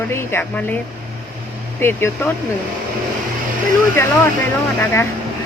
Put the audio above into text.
อรี่จากเมล็ด ติดอยู่ต้นหนึ่ง ไม่รู้จะรอดไม่รอดนะคะ